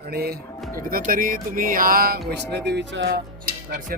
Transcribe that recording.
आणि एकदा तरी तुम्ही या वैष्णोदेवीच्या दर्शन.